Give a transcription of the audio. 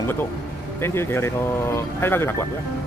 온 것도 밴드 계열에서 팔각을 갖고 왔고요.